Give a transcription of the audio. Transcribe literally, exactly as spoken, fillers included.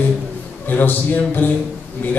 Pero siempre mirando.